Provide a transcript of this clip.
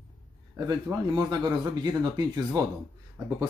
Ewentualnie można go rozrobić 1 do 5 z wodą, albo po